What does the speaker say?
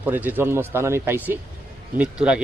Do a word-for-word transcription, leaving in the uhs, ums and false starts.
পরে যে জন্মস্থান আমি পাইছি মৃত্যুর আগে।